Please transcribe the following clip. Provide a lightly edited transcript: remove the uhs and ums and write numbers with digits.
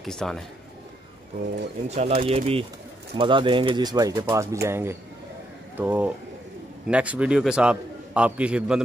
पाकिस्तान है। तो इंशाल्लाह ये भी मज़ा देंगे जिस भाई के पास भी जाएंगे। तो नेक्स्ट वीडियो के साथ आपकी खिदमत।